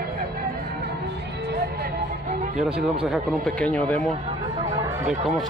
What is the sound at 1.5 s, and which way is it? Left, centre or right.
Music, right.